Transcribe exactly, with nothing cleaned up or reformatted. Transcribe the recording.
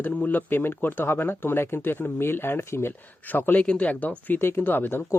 মূল্য পেমেন্ট করতে হবে না। তোমরা কিন্তু এখানে male and female সকলেই কিন্তু একদম ফ্রিতে কিন্তু আবেদন।